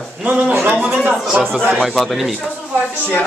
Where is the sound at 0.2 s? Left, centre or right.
Right.